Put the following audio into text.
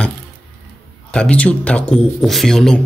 Tàbí tí ó tako òfin Ọlọ́run.